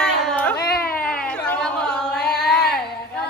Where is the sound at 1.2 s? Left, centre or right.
Centre.